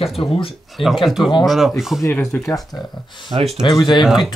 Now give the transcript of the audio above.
Carte rouge et une carte orange. Voilà. Et combien il reste de cartes? Ah oui, Mais vous avez pris